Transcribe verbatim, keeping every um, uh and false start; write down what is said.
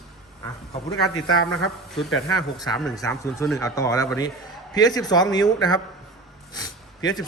อ่ะขอบคุณทุกการติดตามนะครับ ศูนย์ แปด ห้า หก สาม หนึ่ง สาม ศูนย์ ศูนย์ หนึ่ง เอาต่อแล้ววันนี้ พี เอส สิบสอง นิ้วนะครับ พี เอส